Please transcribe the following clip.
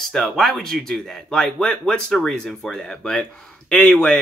Up. Why would you do that? Like, what's the reason for that? But anyway,